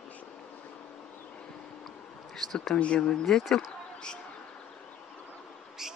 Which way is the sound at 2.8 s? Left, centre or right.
Left.